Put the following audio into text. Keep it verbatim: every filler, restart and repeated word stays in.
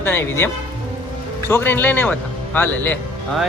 આવી હતી એમ? છોકરીને લઈને આવ્યા હતા. હાલે લે. હા.